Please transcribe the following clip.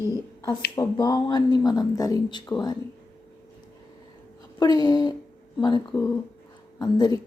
ఆ స్వభావాన్ని మనం ధరించుకోవాలి. అప్పుడే మనకు అందరి.